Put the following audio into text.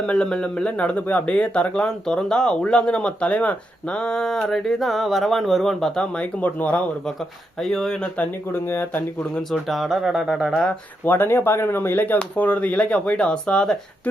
மெல்ல மெல்ல மெல்ல நடந்து போய் அப்படியே திறக்கலான்னு திறந்தா உள்ள வந்து நம்ம தலைவன் நான் ரெடி தான் வரவான்னு வருவான்னு பார்த்தா மயக்கம் போட்டுன்னு வரான் ஒரு பக்கம். ஐயோ என்ன தண்ணி கொடுங்க தண்ணி கொடுங்கன்னு சொல்லிட்டு அடடடடடா. உடனே பார்க்கணும் நம்ம இலக்கியாவுக்கு ஃபோன் வருது. இலக்கியா போயிட்டு அசாத.